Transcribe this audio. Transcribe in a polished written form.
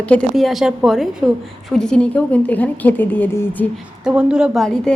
খেতে দিয়ে আসার পরে সুজি চিনিকেও কিন্তু এখানে খেতে দিয়ে দিয়েছি। তো বন্ধুরা, বাড়িতে।